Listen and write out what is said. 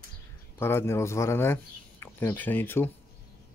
Parádne rozvarené. Kúpime pšenicu.